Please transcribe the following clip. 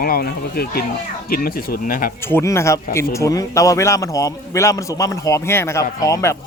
ของเรานะครับก็คือกินมันสิสุนนะครับ ฉุนนะครับ ครับ กลิ่นฉุน แต่ว่าเวลามันหอม เวลามันสุกมามันหอมแห้งนะครับ ครับ หอมแบบ